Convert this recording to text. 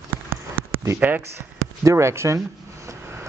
The x direction.